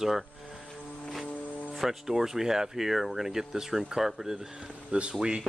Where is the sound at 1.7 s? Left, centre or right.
Centre.